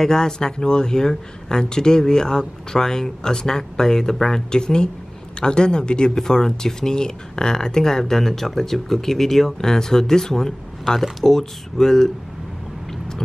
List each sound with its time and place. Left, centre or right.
0.0 s speech: left
6.1 s speech: centre
8.0 s speech: centre
9.6 s speech: centre